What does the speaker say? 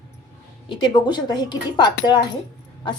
इथे बघू शकता हे किती पातळ आहे.